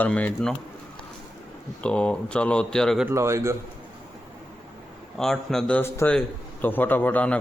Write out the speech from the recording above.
મિનિટનો. તો ચાલો, અત્યારે કેટલા વાગ્યા? 8:10 થઈ. તો ફટાફટ આને.